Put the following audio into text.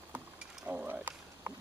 All right.